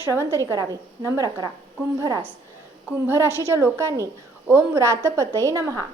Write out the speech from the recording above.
श्रवण तरी करावे. नंबर 11, कुंभरास. कुंभराशीच्या लोकांनी ओम व्रातपतये नमः.